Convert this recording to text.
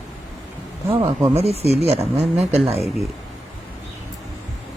ถ้าบางคนไม่ได้ซีเรียสอ่ะไม่เป็นไรพี่